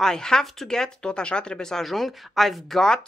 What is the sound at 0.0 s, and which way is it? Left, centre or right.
Speech, centre.